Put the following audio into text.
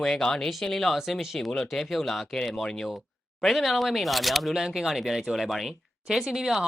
ပွဲကနေရှင်လေးလောက်အစင်းမရှိဘူးလို့တဲဖြုတ်လာခဲ့တဲ့မော်ရီညို။ပရိသတ်များလုံးပဲမင်္ဂလာများဘလူးလန်ကင်းကနေပြန်လည်ကြိုလိုက်ပါတယ်။ချယ်ဆီနည်းပြ။